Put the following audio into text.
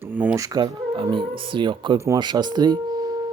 নমস্কার, আমি শ্রী অক্ষয় কুমার শাস্ত্রী।